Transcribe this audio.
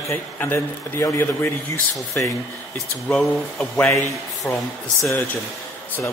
Okay, and then the only other really useful thing is to roll away from the surgeon so that